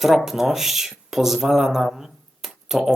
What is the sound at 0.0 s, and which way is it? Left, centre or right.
Speech, centre.